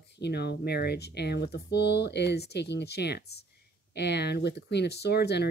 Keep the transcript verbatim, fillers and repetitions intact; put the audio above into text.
you know, marriage. And with the Fool is taking a chance. And with the Queen of Swords energy,